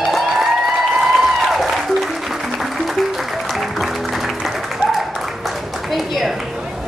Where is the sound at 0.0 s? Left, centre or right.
Centre.